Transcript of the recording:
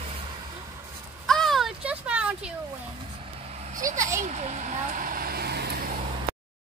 Oh, it just fell onto your wings. She's an angel, you know.